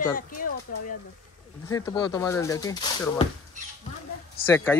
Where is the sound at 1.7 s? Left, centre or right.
Centre.